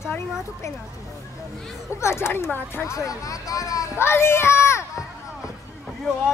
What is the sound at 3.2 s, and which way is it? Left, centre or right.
Speech, left.